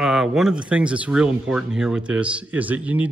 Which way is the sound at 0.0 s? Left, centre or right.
Centre.